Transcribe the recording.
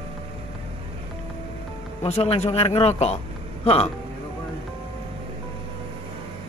Masa langsung arep ngerokok? Heeh.